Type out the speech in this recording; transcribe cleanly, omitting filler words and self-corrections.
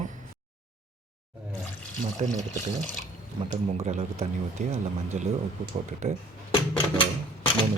Mutton எடுத்துகிட்டு mutton முங்குற அளவுக்கு தண்ணி ஊற்றி அதில் மஞ்சள் உப்பு போட்டுட்டு அதை 3.